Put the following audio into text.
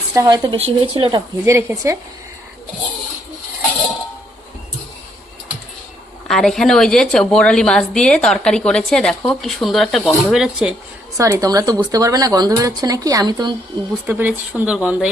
মাছটা হয়তো বেশি হয়েছিল, ওটা ভেজে রেখেছে। আর এখানে ওই যে বোরালি মাছ দিয়ে তরকারি করেছে, দেখো কি সুন্দর একটা গন্ধ বেরোচ্ছে। সরি, তোমরা তো বুঝতে পারবে না গন্ধ বেরোচ্ছে নাকি, আমি তো বুঝতে পেরেছি সুন্দর গন্ধ।